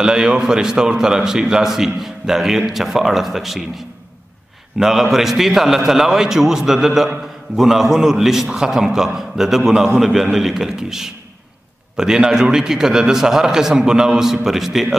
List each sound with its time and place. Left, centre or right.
0.0 s a man's voice: centre